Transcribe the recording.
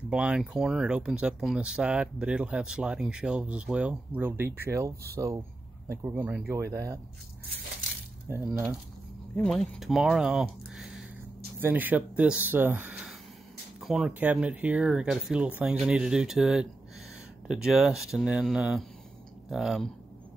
Blind corner. It opens up on this side, but it'll have sliding shelves as well, real deep shelves, so I think we're going to enjoy that. And anyway, tomorrow I'll finish up this corner cabinet here. I got a few little things I need to do to it to adjust, and then